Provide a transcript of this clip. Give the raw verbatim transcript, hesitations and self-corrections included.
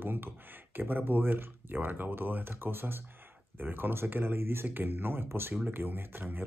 Punto. Que para poder llevar a cabo todas estas cosas, debes conocer que la ley dice que no es posible que un extranjero